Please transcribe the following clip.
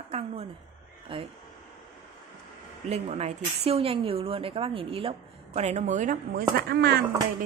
Căng luôn này. Đấy. Linh bọn này thì siêu nhanh nhừ luôn. Đây các bác nhìn inox. Con này nó mới lắm, mới dã man. Đây.